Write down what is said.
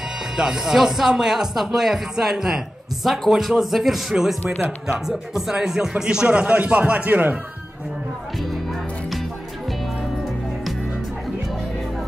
Да, все самое основное официальное закончилось, завершилось. Мы это постарались сделать максимально. Еще раз давайте поаплодируем.